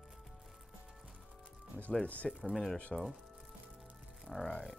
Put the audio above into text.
Just let it sit for a minute or so. All right.